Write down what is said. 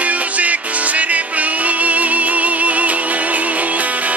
Music City Blues.